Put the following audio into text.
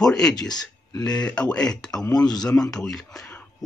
For ages، لأوقات أو منذ زمن طويل.